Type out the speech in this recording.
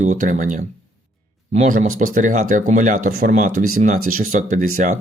Утримання. Можемо спостерігати акумулятор формату 18650.